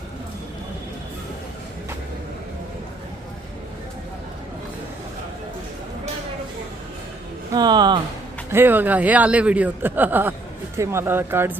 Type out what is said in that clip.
हां, हे बघा, हे आले व्हिडिओत. इथे मला कार्ड्स.